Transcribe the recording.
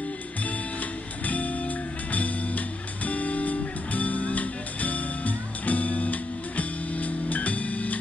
(no speech)